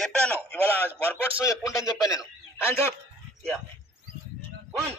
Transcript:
చెప్పాను ఇవాళ వర్కౌట్స్ ఎక్కువ ఉంటాయని చెప్పాను నేను. Hands up. Yeah, 1.